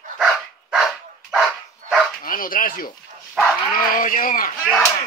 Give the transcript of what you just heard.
Ano, Dracio. Ano, Joma.